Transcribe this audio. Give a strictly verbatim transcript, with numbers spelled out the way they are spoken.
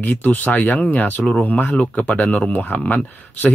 Begitu sayangnya seluruh makhluk kepada Nur Muhammad.